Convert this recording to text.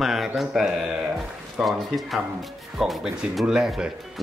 มาตั้งแต่ ตอนที่ทำกล่องเบนซินรุ่นแรกเลย